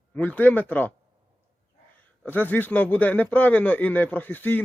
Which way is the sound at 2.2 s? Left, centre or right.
Left.